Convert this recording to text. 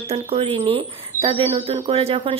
করিনি, তবে নতুন করে যখন